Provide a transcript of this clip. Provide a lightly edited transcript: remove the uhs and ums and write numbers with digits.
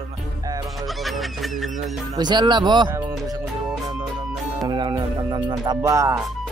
হইছে আল্লাহ ব। আব্বা।